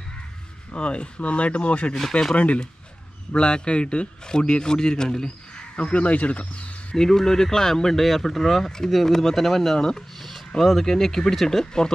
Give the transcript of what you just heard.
നന്നായിട്ട് മോശമായിട്ടുണ്ട്. പേപ്പർ കണ്ടില്ലേ, ബ്ലാക്കായിട്ട് പൊടിയൊക്കെ പിടിച്ചിരിക്കണ്ടില്ലേ. നമുക്കിതൊന്ന് അയച്ചെടുക്കാം. ഇതിന്റെ ഉള്ളിലൊരു ക്ലാമ്പ് ഉണ്ട്, എയർ ഫിൽറ്റർ ഇതുപോലെ തന്നെ വന്നതാണ്. അപ്പോൾ അതൊക്കെ ഞെക്കി പിടിച്ചിട്ട് പുറത്തോട്ട്.